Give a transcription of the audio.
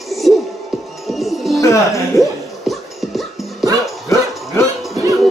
Good, good, good.